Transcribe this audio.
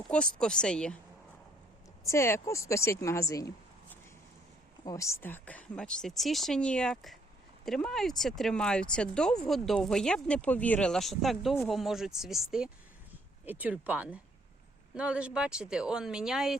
Костко все є. Це Костко, сеть магазинів. Ось так. Бачите, ці ще ніяк. Тримаються, тримаються довго-довго. Я б не повірила, що так довго можуть цвісти тюльпани. Ну, але ж бачите, он міняється.